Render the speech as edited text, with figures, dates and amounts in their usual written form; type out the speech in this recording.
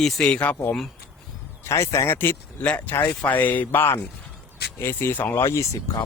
DC ครับผม ใช้แสงอาทิตย์และใช้ไฟบ้าน AC 220 ครับ